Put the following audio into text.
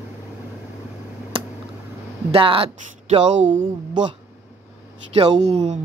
That stove.